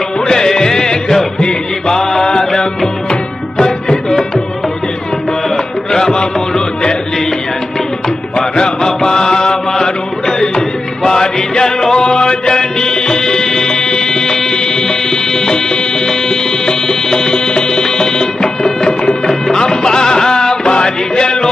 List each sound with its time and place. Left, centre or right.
0.3 s music: left
5.9 s music: centre
6.1 s music: left
8.4 s mantra: left
11.1 s music: left